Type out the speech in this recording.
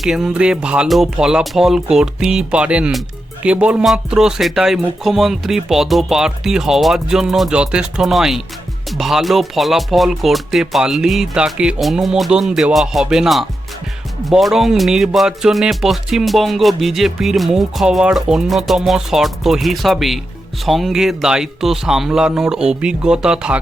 কেন্দ্রে ভালো ফলাফল করতেই পারেন, কেবলমাত্র সেটাই মুখ্যমন্ত্রী পদপ্রার্থী হওয়ার জন্য যথেষ্ট নয়। ভালো ফলাফল করতে পারলেই তাকে অনুমোদন দেওয়া হবে না, বরং নির্বাচনে পশ্চিমবঙ্গ বিজেপির মুখ হওয়ার অন্যতম শর্ত হিসাবে সংঘের দায়িত্ব সামলানোর অভিজ্ঞতা।